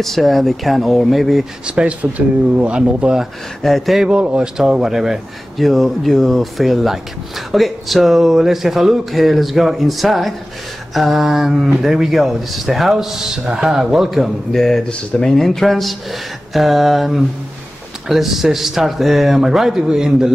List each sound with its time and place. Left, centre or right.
0.0 s speech: centre
1.8 s speech: right
3.6 s speech: centre
4.2 s speech: right
4.6 s speech: centre
14.8 s speech: centre
15.3 s speech: centre